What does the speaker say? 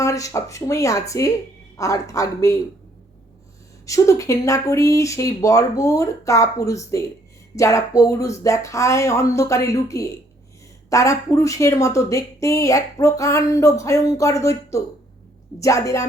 সবসময় আছে আর থাকবে। শুধু ঘেন্না করি সেই বর্বর কাপুরুষদের, যারা পৌরুষ দেখায় অন্ধকারে লুকিয়ে। তারা পুরুষের মতো দেখতে এক প্রকাণ্ড ভয়ঙ্কর দৈত্য, যাদের আমি।